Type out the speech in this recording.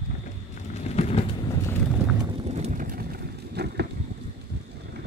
(no speech)